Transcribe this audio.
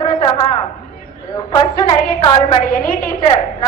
ಸಹ ಫಸ್ಟ್ ನನಗೆ ಕಾಲ್ ಮಾಡಿ, ಎನಿ ಟೀಚರ್.